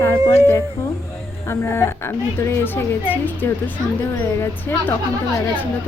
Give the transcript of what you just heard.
তারপর দেখো আমরা ভিতরে এসে গেছি, যেহেতু সন্ধে হয়ে গেছে, তখন তো বেলা ছিল।